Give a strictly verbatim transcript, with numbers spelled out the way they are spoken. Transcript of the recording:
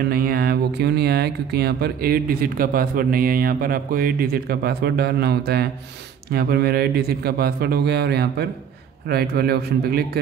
नहीं आया। वो क्यों नहीं आया? क्योंकि यहाँ पर एट डिजिट का पासवर्ड नहीं है। यहाँ पर आपको एट डिजिट का पासवर्ड डालना होता है। यहाँ पर मेरा एट डिजिट का पासवर्ड हो गया और यहाँ पर राइट वाले ऑप्शन पर क्लिक।